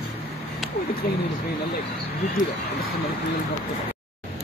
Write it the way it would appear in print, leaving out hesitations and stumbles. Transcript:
وينك غينين فين الله قلت له دخلنا لك المركب.